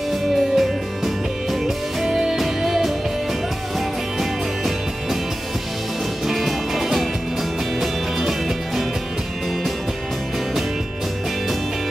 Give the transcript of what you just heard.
(no speech)